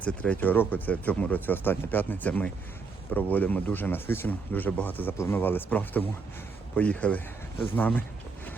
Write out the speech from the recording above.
23-го року, це в цьому році остання п'ятниця. Ми проводимо дуже насичено, дуже багато запланували справ, тому поїхали з нами.